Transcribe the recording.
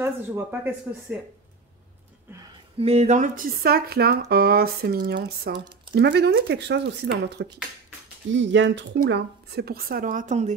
Je vois pas qu'est-ce que c'est. Mais dans le petit sac là, oh c'est mignon ça. Il m'avait donné quelque chose aussi dans l'autre kit. Il y a un trou là, c'est pour ça, alors attendez.